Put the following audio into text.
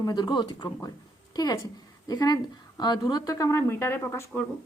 দৈর্ঘ্য অতিক্রম করে। ঠিক আছে, এখানে দূরত্বকে আমরা মিটারে প্রকাশ করব।